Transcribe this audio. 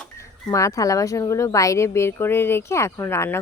মা থালা বাসনগুলো বাইরে বের করে রেখে এখন রান্না।